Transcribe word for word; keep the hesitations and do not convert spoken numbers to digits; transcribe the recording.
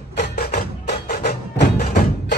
(no speech)